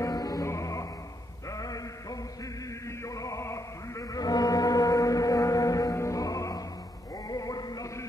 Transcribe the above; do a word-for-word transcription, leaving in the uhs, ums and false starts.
Del consiglio la clemenza, or la.